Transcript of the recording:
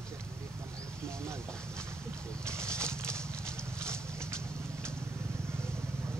ចេះរៀបបានហើយថ្មនៅ។